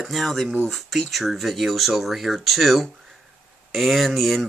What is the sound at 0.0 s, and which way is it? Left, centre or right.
Speech, centre.